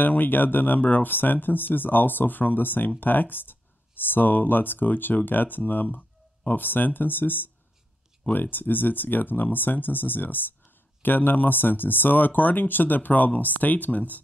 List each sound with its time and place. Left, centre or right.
0.0 s speech: left
0.8 s speech: left
1.1 s speech: left